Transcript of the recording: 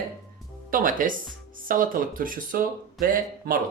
Domates, salatalık turşusu ve marul.